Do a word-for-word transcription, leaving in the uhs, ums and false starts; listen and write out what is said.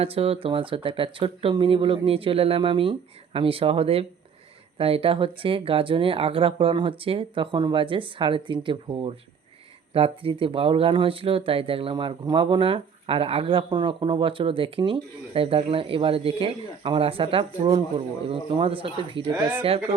আছো? তোমার সাথে একটা ছোট্ট মিনি ব্লগ নিয়ে চলে এলাম আমি আমি সহদেব। তা এটা হচ্ছে গাজনে আগ্রা পুরাণ হচ্ছে, তখন বাজে সাড়ে তিনটে ভোর। রাত্রিতে বাউল গান হয়েছিল, তাই দেখলাম আর ঘুমাবো না। আর আগ্রা পুরানো কোনো বছরও দেখিনি, তাই দেখলাম এবারে দেখে আমার আশাটা পূরণ করব এবং তোমাদের সাথে ভিডিওটা শেয়ার করব।